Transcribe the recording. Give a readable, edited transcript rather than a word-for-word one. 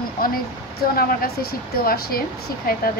অনেকজন আমার কাছে শিখতেও আসে, শিখাই তাদের।